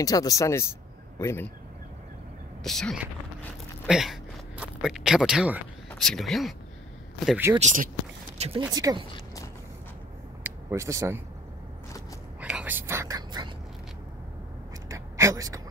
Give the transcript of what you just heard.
Can tell the sun is... Wait a minute. The sun. But Cabot Tower, Signal Hill. But they were here just like 2 minutes ago. Where's the sun? Where'd all this fog come from? What the hell is going